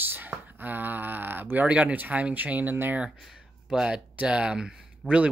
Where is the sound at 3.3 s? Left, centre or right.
Centre.